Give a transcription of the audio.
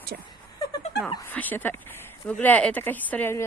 No, właśnie tak. W ogóle taka historia.